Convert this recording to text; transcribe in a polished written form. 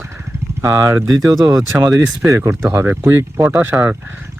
আর দ্বিতীয়ত হচ্ছে আমাদের স্প্রে করতে হবে কুইক পটাশ আর।